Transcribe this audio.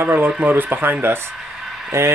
Have our locomotives behind us, and